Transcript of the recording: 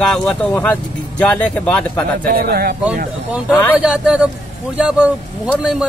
वो तो वहाँ जाने के बाद पता चलेगा। काउंटर पर जाते हैं तो पुर्जा पर मुहर नहीं।